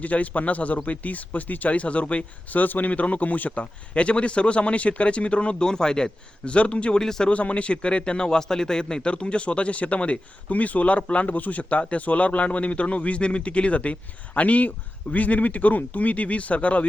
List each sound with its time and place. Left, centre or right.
0.0 s speech: left
2.6 s speech: left
3.6 s speech: left
7.0 s speech: centre
7.3 s speech: left